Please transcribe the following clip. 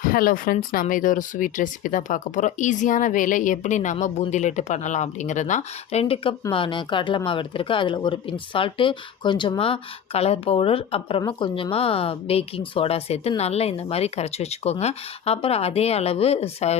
Hello friends, நம்ம இது ஒரு ஸ்வீட் ரெசிபி தான் பார்க்க போகிறோம். ஈஸியான வேலை எப்படி நம்ம பூந்தி லட்டு பண்ணலாம் அப்படிங்கிறது தான். 2 கப் கடலை மாவு எடுத்திருக்கேன். அதில் ஒரு பிஞ்ச் சால்ட்டு, கொஞ்சமாக கலர் பவுடர், அப்புறமா கொஞ்சமாக பேக்கிங் சோடா சேர்த்து நல்லா இந்த மாதிரி கரைச்சி வச்சுக்கோங்க. அப்புறம் அதே அளவு.